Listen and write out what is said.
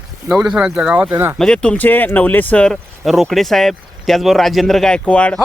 नवले सरांच्या गावात आहे ना. म्हणजे तुमचे नवले सर, रोकडे साहेब, त्याचबरोबर राजेंद्र गायकवाड.